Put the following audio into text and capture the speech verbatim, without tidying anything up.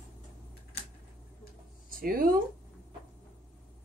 Two.